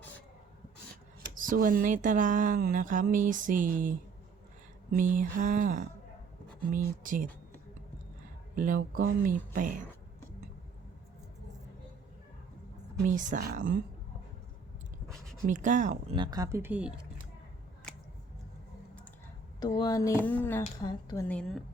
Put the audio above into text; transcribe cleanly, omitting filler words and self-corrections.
ส่วนในตารางนะคะมี 4 มี 5 มี 7 แล้วก็มี 8 มี 3 มี 9 นะคะพี่ๆ ตัวเน้นนะคะ ตัวเน้น